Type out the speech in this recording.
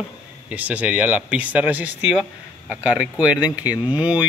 Esta sería la pista resistiva. Acá recuerden que es muy